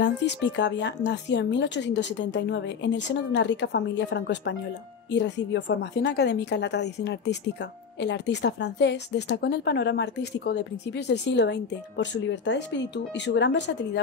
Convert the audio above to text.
Francis Picabia nació en 1879 en el seno de una rica familia franco-española y recibió formación académica en la tradición artística. El artista francés destacó en el panorama artístico de principios del siglo XX por su libertad de espíritu y su gran versatilidad.